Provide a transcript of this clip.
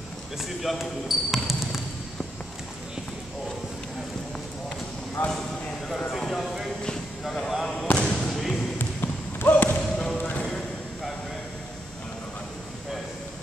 Let's see if y'all can do it. Oh. Y'all gotta take y'all fingers. Y'all gotta line them up. Whoa! Right here. Cock back. Pass.